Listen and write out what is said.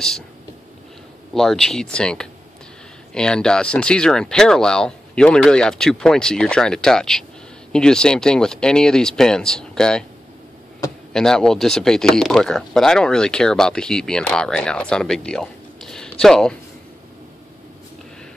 Large heat sink. And since these are in parallel, you only really have 2 points that you're trying to touch. You can do the same thing with any of these pins, okay? And that will dissipate the heat quicker. But I don't really care about the heat being hot right now. It's not a big deal. So